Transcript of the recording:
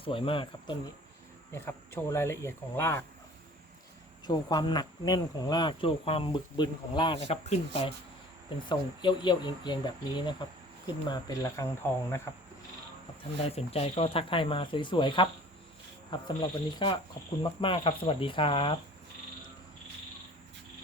สวยมากครับต้นนี้ เนี่ยครับโชว์รายละเอียดของราก โชว์ความหนักแน่นของราก โชว์ความบึกบึนของรากนะครับ ขึ้นไป เป็นทรงเอี้ยวเอี้ยวเอียงเอียงแบบนี้นะครับ ขึ้นมาเป็นระฆังทองนะครับ ครับท่านใดสนใจก็ทักทายมาสวยๆครับ ครับสำหรับวันนี้ก็ขอบคุณมากๆครับ สวัสดีครับ